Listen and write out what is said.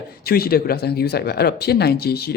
注意してください ဂရုစိုက်ပါ။အဲ့တော့ဖြစ်နိုင်ခြေရှိ